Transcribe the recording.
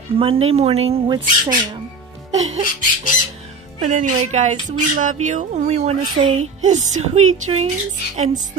Monday morning with Sam. But anyway, guys, we love you and we want to say sweet dreams and sleep.